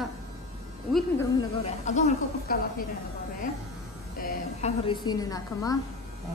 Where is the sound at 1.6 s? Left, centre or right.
Left.